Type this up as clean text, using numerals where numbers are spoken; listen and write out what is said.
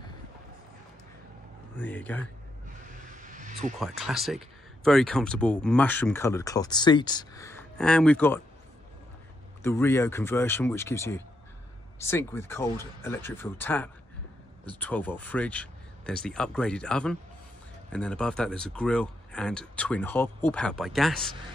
There you go. It's all quite classic. Very comfortable mushroom coloured cloth seats. And we've got the Rio conversion, which gives you sink with cold electric filled tap. There's a 12-volt fridge. There's the upgraded oven. And then above that, there's a grill and twin hob, all powered by gas.